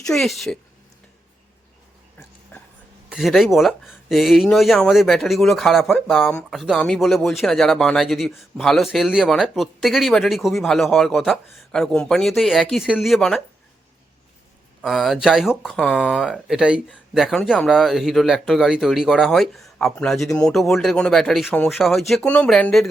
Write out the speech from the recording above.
নিশ্চয়ই এসছে। সেটাই বলা যে এই নয় যে আমাদের ব্যাটারিগুলো খারাপ হয়, বা শুধু আমি বলে বলছি না, যারা বানায় যদি ভালো সেল দিয়ে বানায় প্রত্যেকেরই ব্যাটারি খুবই ভালো হওয়ার কথা, কারণ কোম্পানিও তো এই একই সেল দিয়ে বানায়। যাই হোক, এটাই দেখানো যে আমরা হিরো ল্যাক্টোর গাড়ি তৈরি করা হয়। আপনার যদি মোটো ভোল্টের কোনো ব্যাটারির সমস্যা হয়, যে কোনো ব্র্যান্ডেড।